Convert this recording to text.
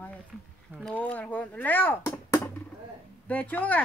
No, el juego. Leo, pechuga.